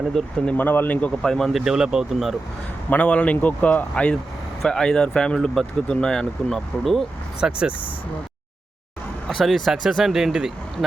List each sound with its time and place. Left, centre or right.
0.1 s speech: centre
0.5 s speech: left
1.2 s speech: centre
1.5 s speech: centre
2.9 s speech: left
7.4 s speech: centre
9.2 s speech: centre